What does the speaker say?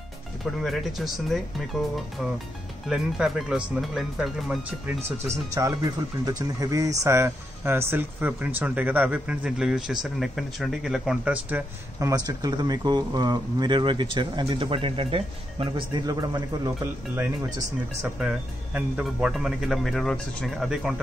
ఇప్పుడు వెరైటీ చూస్తుంది మీకు లెనిన్ ఫ్యాబ్రిక్ లో వస్తుంది. మనకు లెనిన్ ఫ్యాబ్రిక్ లో మంచి ప్రింట్స్ వచ్చేసింది. చాలా బ్యూటిఫుల్ ప్రింట్ వచ్చింది. Heavy silk prints ఉంటాయి కదా, అవే ప్రింట్స్ దీంట్లో యూజ్ చేశారు. నెక్ పైన చూడండి, ఇలా కాంట్రాస్ట్ మస్టర్డ్ కలర్తో మీకు మిర్రర్ వర్క్ ఇచ్చారు. అండ్ దీంతో పాటు ఏంటంటే మనకు దీంట్లో కూడా మనకు లోపల లైనింగ్ వచ్చేస్తుంది మీకు సపరేట్. అండ్ దీంతో పాటు బాటమ్ మనకి ఇలా మిర్రర్ వర్క్స్ వచ్చినాయి, అదే కాంట్రాస్ట్.